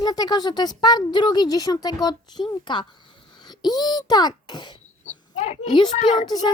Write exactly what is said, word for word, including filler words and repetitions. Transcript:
Dlatego, że to jest part drugi dziesiątego odcinka. I tak, już piąty.